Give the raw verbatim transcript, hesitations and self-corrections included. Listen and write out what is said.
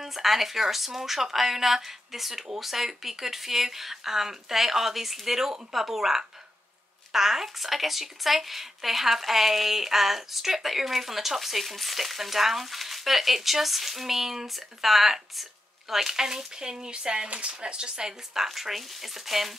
And if you're a small shop owner, this would also be good for you. Um, they are these little bubble wrap bags, I guess you could say. They have a, a strip that you remove on the top so you can stick them down, but it just means that like any pin you send, let's just say this battery is the pin.